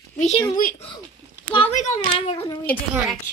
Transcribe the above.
While we go on, we're gonna read the directions.